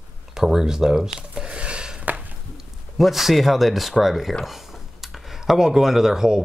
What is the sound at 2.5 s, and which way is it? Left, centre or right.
Speech, centre.